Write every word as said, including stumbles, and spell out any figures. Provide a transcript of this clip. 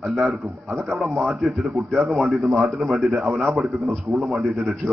എല്ലാവർക്കും. അതൊക്കെ അവിടെ മാറ്റി വെച്ചിട്ട് കുട്ടികൾക്ക് വേണ്ടിയിട്ട്, നാട്ടിന് വേണ്ടിയിട്ട്, അവനാ പഠിപ്പിക്കുന്ന സ്കൂളിന് വേണ്ടിയിട്ട് രക്ഷിതാ.